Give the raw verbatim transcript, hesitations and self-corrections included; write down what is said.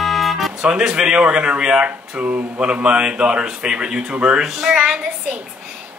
So in this video, we're gonna react to one of my daughter's favorite YouTubers, Miranda Sings.